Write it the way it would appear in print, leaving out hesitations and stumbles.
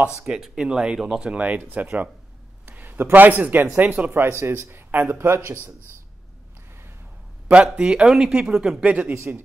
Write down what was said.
Basket, inlaid or not inlaid, etc. The prices, again, same sort of prices, and the purchasers. But the only people who can bid at these